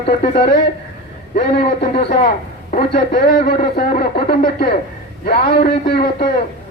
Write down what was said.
ತೊಟ್ಟಿದ್ದಾರೆ. ಏನು ಇವತ್ತಿನ ದಿವಸ ಪೂಜ್ಯ ದೇವೇಗೌಡರ ಸಾಹೇಬರ ಕುಟುಂಬಕ್ಕೆ ಯಾವ ರೀತಿ ಇವತ್ತು.